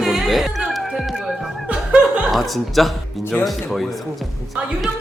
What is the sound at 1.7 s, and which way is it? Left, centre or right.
Chuckle, right.